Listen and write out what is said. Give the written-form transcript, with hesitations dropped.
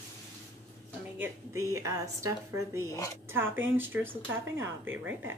Let me get the stuff for the topping, streusel topping. I'll be right back.